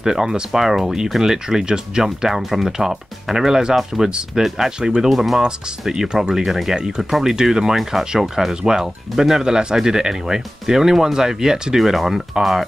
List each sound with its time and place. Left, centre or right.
0.0 s speech: centre
2.0 s speech: centre
5.1 s speech: centre
5.4 s speech: centre
7.3 s speech: centre
9.4 s speech: centre
11.8 s speech: centre